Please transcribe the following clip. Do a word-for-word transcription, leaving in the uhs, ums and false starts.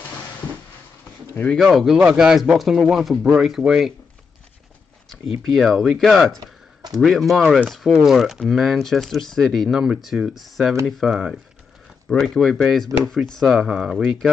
Here we go. Good luck, guys. Box number one for Breakaway E P L. We got Riyad Mahrez for Manchester City, number two seventy-five. Breakaway base, Wilfried Zaha. We got